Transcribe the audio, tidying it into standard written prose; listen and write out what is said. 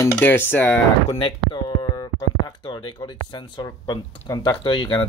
And there's a connector, contactor. They call it sensor contactor. You're gonna